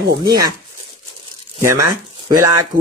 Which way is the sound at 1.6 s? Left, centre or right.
Centre.